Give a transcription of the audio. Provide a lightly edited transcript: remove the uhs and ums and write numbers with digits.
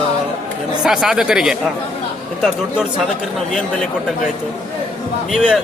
ಏನು ಸಾಧಕರಿಗೆ. ಇಂಥ ದೊಡ್ಡ ದೊಡ್ಡ ಸಾಧಕರಿಗೆ ನಾವು ಏನು ಬೆಲೆ ಕೊಟ್ಟಂಗಾಯ್ತು? ನೀವೇ.